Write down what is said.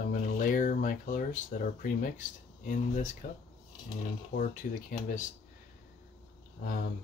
I'm going to layer my colors that are pre-mixed in this cup and pour to the canvas.